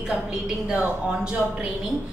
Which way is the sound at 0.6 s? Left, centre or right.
Centre.